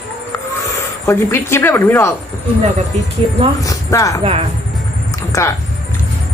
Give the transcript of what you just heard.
ขอจิปิดคลิปได้บัดนี้พี่น้อง อิ่มแล้วก็ปิดคลิปเนาะ จ้า จ้า กะ